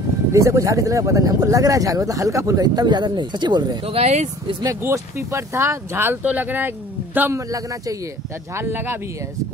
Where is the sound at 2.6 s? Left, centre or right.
Right.